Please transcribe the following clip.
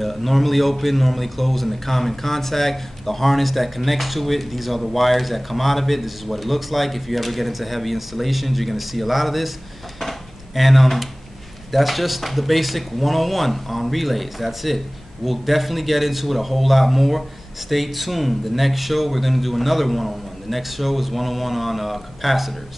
Normally open, normally closed, and the common contact, the harness that connects to it. These are the wires that come out of it. This is what it looks like. If you ever get into heavy installations, you're going to see a lot of this. And that's just the basic 101 on relays. That's it. We'll definitely get into it a whole lot more. Stay tuned. The next show, we're going to do another 101. The next show is 101 on capacitors.